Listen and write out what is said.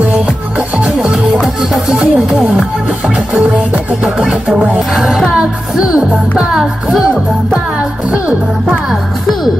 박수, 박수, 박수, 박수.